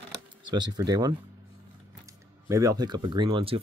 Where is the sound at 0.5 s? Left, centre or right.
Centre.